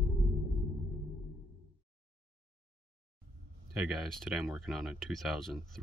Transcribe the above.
Hey guys, today I'm working on a 2003